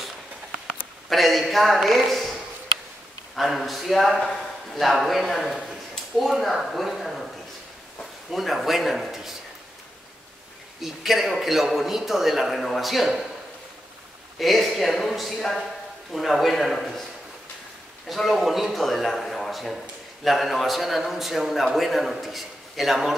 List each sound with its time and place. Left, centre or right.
1.0 s a man's voice: centre
3.3 s a man's voice: centre
8.0 s a sound: centre
10.8 s a man's voice: centre
14.4 s a man's voice: centre
18.0 s a man's voice: centre